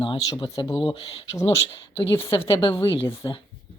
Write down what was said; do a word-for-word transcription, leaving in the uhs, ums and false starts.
Щоб оце було, щоб воно ж тоді все в тебе вилізе.